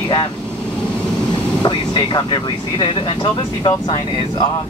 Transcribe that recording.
Please stay comfortably seated until the seatbelt sign is off.